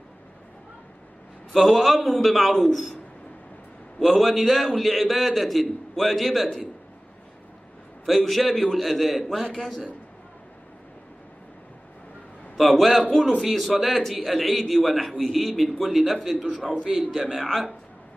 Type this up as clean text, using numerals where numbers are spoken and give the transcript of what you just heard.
فهو أمر بمعروف وهو نداء لعبادة واجبة فيشابه الأذان، وهكذا. طيب، ويقول في صلاة العيد ونحوه من كل نفل تشرع فيه الجماعة.